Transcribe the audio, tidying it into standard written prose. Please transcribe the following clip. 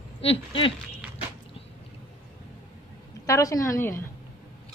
Taruh sini ya.